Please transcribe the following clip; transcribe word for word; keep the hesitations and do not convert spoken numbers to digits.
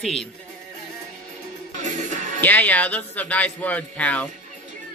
Yeah, yeah, those are some nice words, pal.